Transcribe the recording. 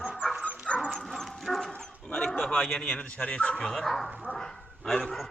Bunlar ilk defa yeni yeni dışarıya çıkıyorlar. Ayrı kurt.